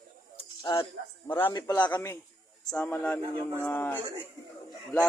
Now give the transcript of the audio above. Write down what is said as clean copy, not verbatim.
At marami pala kami. Kasama namin yung mga vlog.